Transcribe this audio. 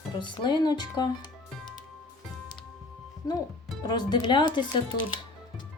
Рослиночка. Ну, роздивлятися тут.